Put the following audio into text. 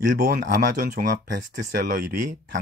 일본 아마존 종합 베스트셀러 1위.